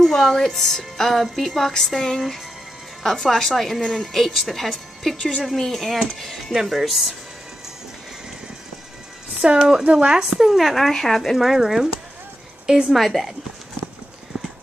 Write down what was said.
Wallets, a beatbox thing, a flashlight, and then an H that has pictures of me and numbers. So the last thing that I have in my room is my bed.